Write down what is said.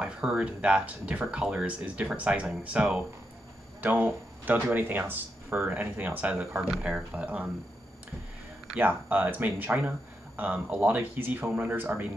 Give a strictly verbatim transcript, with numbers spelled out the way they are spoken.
I've heard that different colors is different sizing, so don't don't do anything else for anything outside of the carbon pair. But um, yeah, uh, it's made in China. Um, a lot of Yeezy foam runners are made in